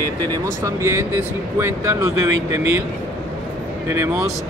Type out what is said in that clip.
Tenemos también de 50, los de 20.000. Tenemos